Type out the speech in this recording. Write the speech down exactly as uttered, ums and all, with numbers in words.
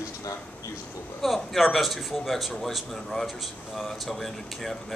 To not use a fullback? Well, yeah, our best two fullbacks are Weissman and Rogers. Uh, that's how we ended camp, and